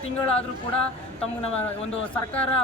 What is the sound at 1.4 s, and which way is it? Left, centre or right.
Speech, left.